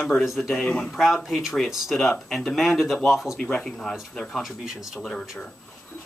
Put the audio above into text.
Remembered as the day when proud patriots stood up and demanded that waffles be recognized for their contributions to literature.